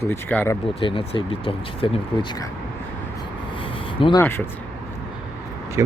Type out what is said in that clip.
Кличка працює на цей бетон, чи це не в Кличка? Ну нащо це?